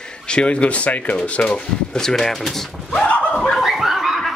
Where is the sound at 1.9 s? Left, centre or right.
Centre.